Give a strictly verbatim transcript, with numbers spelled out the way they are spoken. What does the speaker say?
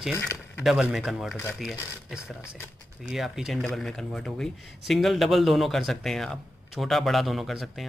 Chain double में convert हो जाती है इस तरह से। तो ये आपकी चेन डबल में कन्वर्ट हो गई। सिंगल डबल दोनों कर सकते हैं आप, छोटा बड़ा दोनों कर सकते हैं।